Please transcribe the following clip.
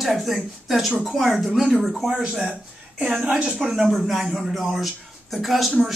Type thing that's required. The lender requires that. And I just put a number of $900. The customer